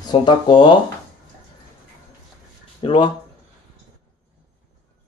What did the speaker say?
손 닦고. 일로 와.